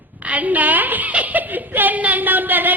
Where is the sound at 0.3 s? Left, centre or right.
Right.